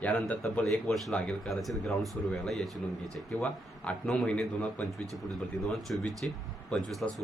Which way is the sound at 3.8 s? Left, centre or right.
Centre.